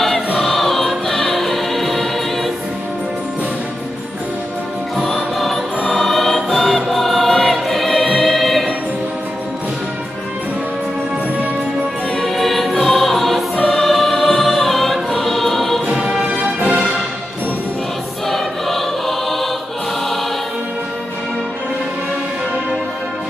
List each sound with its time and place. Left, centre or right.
0.4 s choir: centre
4.9 s music: centre
5.9 s choir: centre
12.3 s music: centre
13.7 s choir: centre
15.9 s music: centre
18.3 s choir: centre